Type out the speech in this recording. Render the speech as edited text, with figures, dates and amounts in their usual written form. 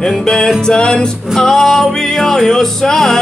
In bad times, I'll be on your side.